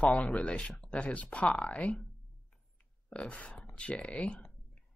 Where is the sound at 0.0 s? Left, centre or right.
Left.